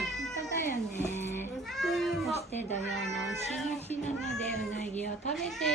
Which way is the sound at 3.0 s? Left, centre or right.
Centre.